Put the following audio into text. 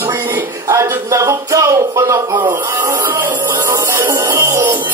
Sweetie, I just never go for no hoe.